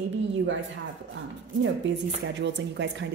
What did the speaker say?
Maybe you guys have, you know, busy schedules and you guys kind of